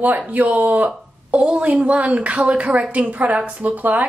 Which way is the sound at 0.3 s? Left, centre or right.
Right.